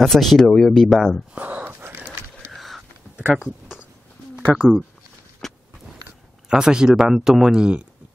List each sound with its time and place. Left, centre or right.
0.0 s speech: centre
1.3 s wheeze: right
2.5 s a sound: centre
4.6 s speech: centre
5.4 s walk: centre
6.5 s speech: centre